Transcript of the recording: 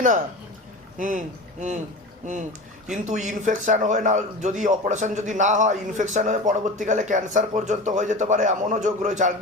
না? হুম হুম হুম কিন্তু ইনফেকশান হয়ে না, যদি অপারেশন যদি না হয়, ইনফেকশান হয়ে পরবর্তীকালে ক্যান্সার পর্যন্ত হয়ে যেতে পারে, এমনও যোগ রয়েছে।